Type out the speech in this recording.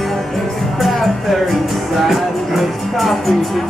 There's a craft fair inside, and there's coffee.